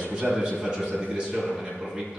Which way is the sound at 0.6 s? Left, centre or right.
Centre.